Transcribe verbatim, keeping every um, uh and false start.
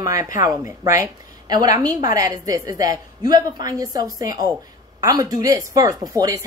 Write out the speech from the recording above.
My empowerment, right? And what I mean by that is this, is that you ever find yourself saying, oh, I'm gonna do this first before this